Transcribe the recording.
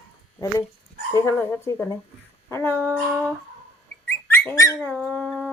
ไปเลย Say hello FC ก่อนเลย ฮัลโหล ฮัลโหล.